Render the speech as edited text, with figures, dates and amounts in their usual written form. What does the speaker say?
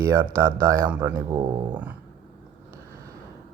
আর তার দায় আমরা নিব।